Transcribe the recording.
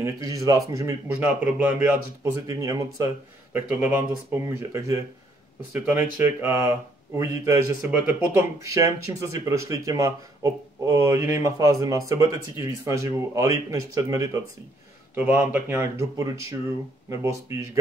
Někteří z vás můžou mít možná problém vyjádřit pozitivní emoce, tak tohle vám zase pomůže. Takže prostě taneček a uvidíte, že se budete potom všem, čím jste si prošli těma jinýma fázema, se budete cítit víc naživu a líp než před meditací. To vám tak nějak doporučuju, nebo spíš.